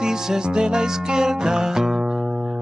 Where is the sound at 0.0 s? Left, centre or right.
Centre.